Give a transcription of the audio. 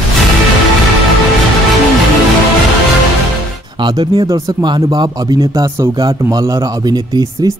आदरणीय दर्शक महानुभाव, अभिनेता सौगात मल्ल र अभिनेत्री।